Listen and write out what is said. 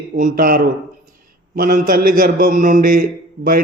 ఉంటారు. మనం తల్లి గర్భం నుండి బయట.